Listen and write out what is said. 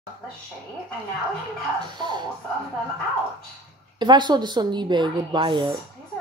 The shape, and now we can cut both of them out. If I saw this on eBay, I would buy it.